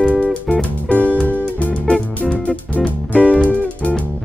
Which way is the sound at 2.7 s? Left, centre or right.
Left.